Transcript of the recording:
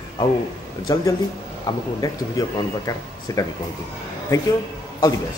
ଆଉ ଜଲ୍ଦି ଜଲ୍ଦି ଆମକୁ ନେକ୍ସଟ ଭିଡ଼ିଓ କ'ଣ ଦରକାର ସେଇଟା ବି କୁହନ୍ତୁ। Thank you, all the best.